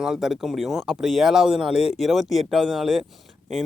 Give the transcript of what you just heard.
தடுக்க முடியும். அப்புறம் 7வது நாள், 28வது நாள்.